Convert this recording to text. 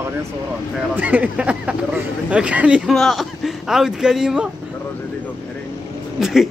غادي نصوروها الخيرات. كلمة، عاود كلمة. دراجة جديدة وبحري.